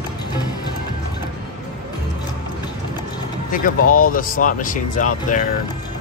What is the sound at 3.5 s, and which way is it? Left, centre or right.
Speech, left.